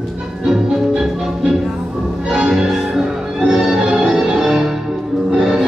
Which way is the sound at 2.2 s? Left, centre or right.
Right.